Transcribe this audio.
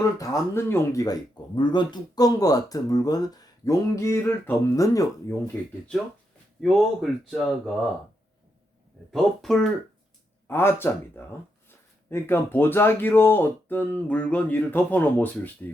담는 용기가 있고 물건 뚜껑과 같은 물건 용기를 덮는 용기가 있겠죠. 요 글자가 덮을 아자입니다. 그러니까 보자기로 어떤 물건 위를 덮어놓은 모습일 수도 있고.